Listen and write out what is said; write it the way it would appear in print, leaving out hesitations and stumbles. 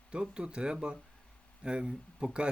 Тобто треба.